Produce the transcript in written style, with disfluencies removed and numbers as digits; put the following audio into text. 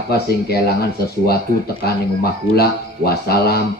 Sing kelangan sesuatu tekan ning omah kula. Wassalam.